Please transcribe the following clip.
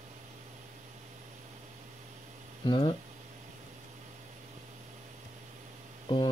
Ne?